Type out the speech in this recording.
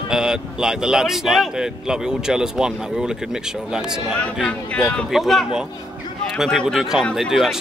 Like the lads, like we all gel as one. Like we're all a good mixture of lads, so like we do welcome people in well. When people do come, they do actually.